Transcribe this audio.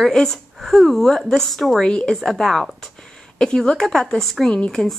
Is who the story is about. If you look up at the screen, you can